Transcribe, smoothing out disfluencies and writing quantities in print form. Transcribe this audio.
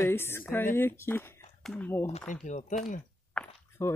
Caí aqui no morro. Tem pilotando? Foi.